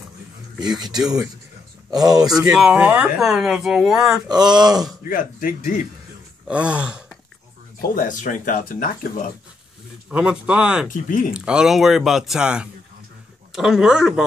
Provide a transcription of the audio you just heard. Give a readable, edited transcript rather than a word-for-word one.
You can do it. Oh, it's getting the heartburn that's the worst. Oh. You got to dig deep. Oh. Pull that strength out to not give up. How much time? Keep eating. Oh, don't worry about time. I'm worried about.